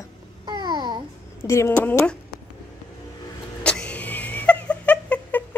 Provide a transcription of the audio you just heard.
ديري موا.